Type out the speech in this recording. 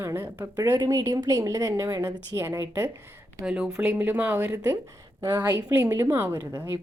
അപ്പോൾ എപ്പോഴും ഒരു മീഡിയം ഫ്ലെയിമിൽ തന്നെ വേണം അത് ചെയ്യാനായിട്ട്. ലോ ഫ്ലെയിമിലും ആവരുത്, ഹൈ ഫ്ലെയിമിലും ആവരുത്. ഹൈ